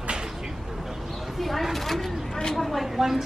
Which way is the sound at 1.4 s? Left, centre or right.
Centre.